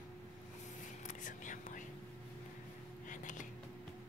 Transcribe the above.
Eso, mi amor. Ándale.